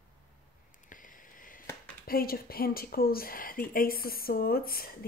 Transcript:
Page of Pentacles, the Ace of Swords, the